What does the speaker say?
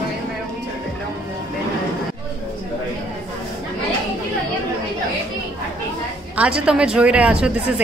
આજે તમે જોઈ રહ્યા છો, this is.